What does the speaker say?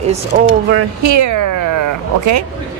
Is over here, oke?